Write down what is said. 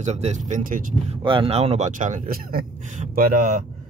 Of this vintage. Well, I don't know about Challengers, but.